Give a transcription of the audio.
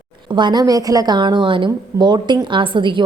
വനമേഖല കാണുവാനും ബോട്ടിംഗ് ആസ്വദിക്കുവാനും.